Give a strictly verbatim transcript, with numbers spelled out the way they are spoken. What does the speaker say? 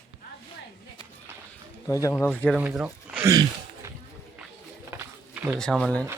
તો અત્યારે હું જાઉં છું ઘેરે મિત્રો, બધું સામાન લઈને.